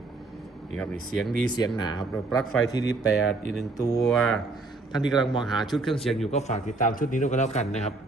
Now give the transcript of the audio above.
นี่ครับนี่เสียงดีเสียงหนาครับเราปลั๊กไฟTD8อีกหนึ่งตัว ท่านที่กำลังมองหาชุดเครื่องเสียงอยู่ก็ฝากติดตามชุดนี้ด้วยก็แล้วกันนะครับ